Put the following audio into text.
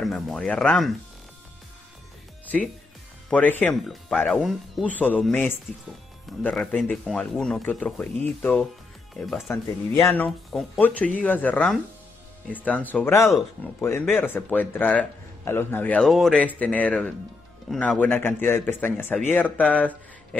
Memoria RAM, ¿sí? Por ejemplo, para un uso doméstico, de repente con alguno que otro jueguito bastante liviano, con 8 GB de RAM están sobrados. Como pueden ver, se puede entrar a los navegadores, tener una buena cantidad de pestañas abiertas,